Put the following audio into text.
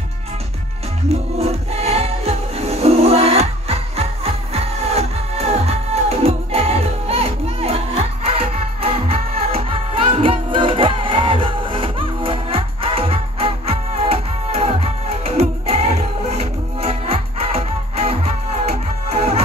มูเตลู มูเตลู พร้อมกันทุกคน